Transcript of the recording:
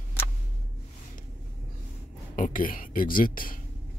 Okay, exit.